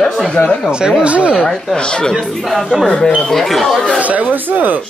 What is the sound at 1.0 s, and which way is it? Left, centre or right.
Speech, right.